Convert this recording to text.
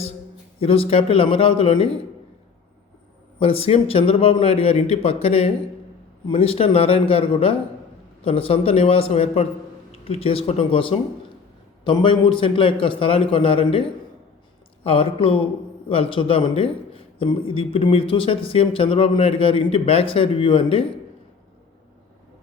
ఈరోజు క్యాపిటల్ అమరావతిలోని మన సీఎం చంద్రబాబు నాయుడు గారి ఇంటి పక్కనే మినిస్టర్ నారాయణ గారు కూడా తన సొంత నివాసం ఏర్పాటు చేసుకోవటం కోసం 93 సెంట్ల యొక్క స్థలాన్ని కొన్నారండి. ఆ వర్క్లో వాళ్ళు చూద్దామండి. ఇది ఇప్పుడు మీరు చూసేది సీఎం చంద్రబాబు నాయుడు గారి ఇంటి back side view అండి.